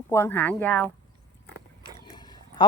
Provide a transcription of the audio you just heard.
พวงหางยาว